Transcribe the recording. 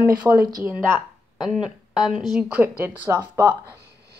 Mythology and that, and zoo cryptid stuff, but.